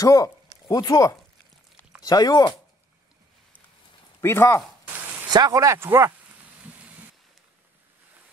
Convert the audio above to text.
抽、红醋、香油、白糖，下好了，出锅。